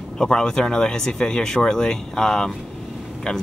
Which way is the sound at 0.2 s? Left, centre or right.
Centre.